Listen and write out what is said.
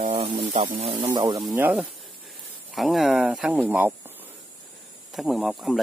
Mình trồng năm rồi là mình nhớ khoảng tháng 11, tháng 11 âm lịch.